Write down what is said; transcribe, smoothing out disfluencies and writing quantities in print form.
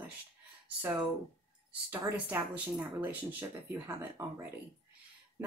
So start establishing that relationship if you haven't already.